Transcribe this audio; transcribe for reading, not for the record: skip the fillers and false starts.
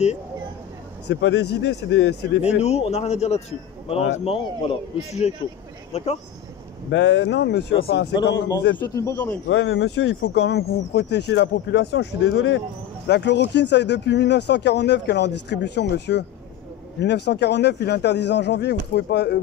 C'est pas des idées, c'est des faits. Mais nous, on n'a rien à dire là-dessus. Malheureusement, voilà, le sujet est clos. D'accord? Ben non, monsieur, enfin, c'est quand même, vous êtes. Je vous souhaite une bonne journée, monsieur. Ouais, mais monsieur, il faut quand même que vous protégiez la population, je suis désolé. La chloroquine, ça est depuis 1949 qu'elle est en distribution, monsieur. 1949, il est interdit en janvier, vous trouvez pas.